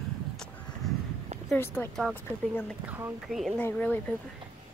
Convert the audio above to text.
There's like dogs pooping on the concrete and they really poop.